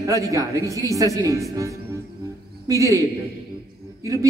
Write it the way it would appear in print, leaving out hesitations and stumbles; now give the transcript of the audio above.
Radicale, di sinistra a sinistra, insomma. Mi direbbe, il